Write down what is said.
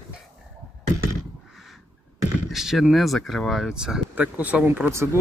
Ще не закриваються. Таку саму процедуру.